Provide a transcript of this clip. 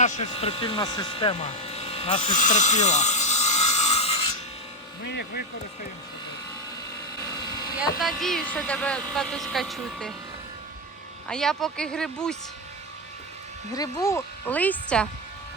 Наша стропільна система, наші стропіла. Ми їх використаємо сюди. Я надію, що тебе, татушка, чути. А я поки грибусь. Грибу листя.